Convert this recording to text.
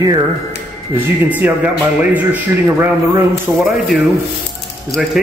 Here, as you can see, I've got my laser shooting around the room. So what I do is I take